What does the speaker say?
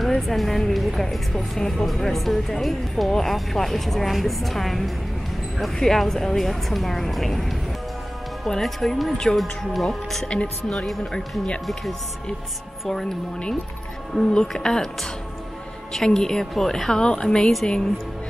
And then we will go explore Singapore for the rest of the day for our flight, which is around this time, a few hours earlier tomorrow morning. When I tell you my jaw dropped, and it's not even open yet because it's 4 in the morning. Look at Changi Airport, how amazing.